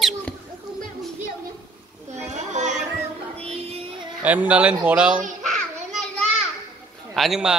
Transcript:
Không biết uống rượu nhá. Em đang lên phố đâu? À nhưng mà.